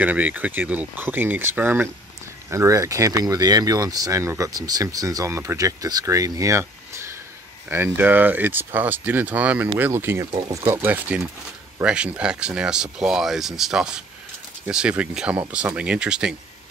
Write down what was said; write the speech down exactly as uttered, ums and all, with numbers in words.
Going to be a quickie little cooking experiment, and we're out camping with the ambulance, and we've got some Simpsons on the projector screen here, and uh, it's past dinner time, and we're looking at what we've got left in ration packs and our supplies and stuff. Let's see if we can come up with something interesting.